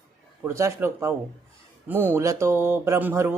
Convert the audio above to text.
पुढचा श्लोक पाहू. मूलतो.